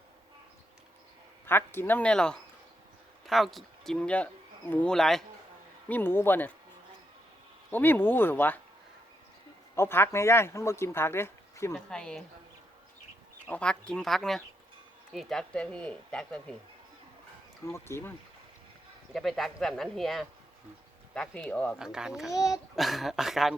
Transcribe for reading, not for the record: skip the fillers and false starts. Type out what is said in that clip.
ผักกินน้ำแน่เหรอ ถ้ากินจะหมูหลาย มีหมูบ่เนี่ย บ่มีหมูเหรอวะ เอาผักเนี่ยยายมันบ่กินผักเด้พิมพ์ ใคร เอาผักกินผักเนี่ย พี่ตักแต่พี่ตักแต่พี่ มันบ่กิน จะไปตักแบบนั้นเฮีย ตักพี่ออก อาการครับ อาการ